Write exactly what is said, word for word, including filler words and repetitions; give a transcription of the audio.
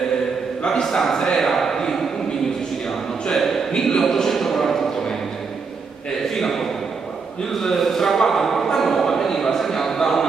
La distanza era di un miglio siciliano, cioè milleottocentoquarantotto metri, eh, fino a Porta Nuova. Il traguardo di Porta Nuova veniva segnato da una